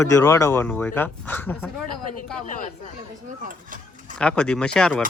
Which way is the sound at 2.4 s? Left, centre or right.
Left.